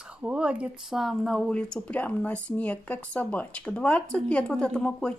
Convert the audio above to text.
Ходит сам на улицу, прямо на снег, как собачка. 20 лет вот этому котику.